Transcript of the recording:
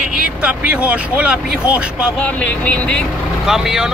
Itt a pihos, hol a pihosba van még mindig kamion.